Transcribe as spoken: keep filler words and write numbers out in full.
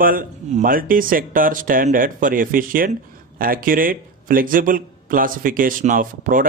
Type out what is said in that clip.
Multi sector standard for efficient, accurate, flexible classification of product.